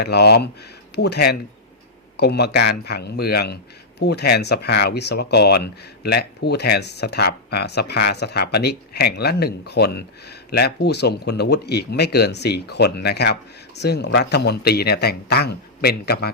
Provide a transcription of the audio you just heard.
ดล้อม ผู้แทน กรมการผังเมือง ผู้แทนสภาวิศวกร และผู้แทนสภาสถาปนิกแห่งละ1คน และผู้ทรงคุณวุฒิอีกไม่เกิน 4 คนนะครับ ซึ่งรัฐมนตรีเนี่ยแต่งตั้งเป็นกรรม